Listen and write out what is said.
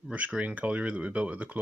Rush Green Colliery that we built at the club.